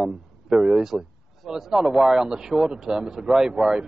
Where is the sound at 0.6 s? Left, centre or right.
Right.